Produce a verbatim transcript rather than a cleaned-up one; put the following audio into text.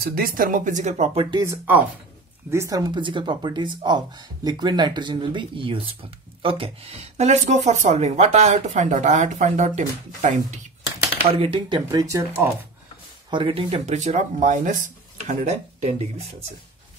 So these thermophysical properties of these thermophysical properties of liquid nitrogen will be useful. Okay, now let's go for solving. What I have to find out? I have to find out time T for getting temperature of for getting temperature of minus one hundred ten degrees Celsius.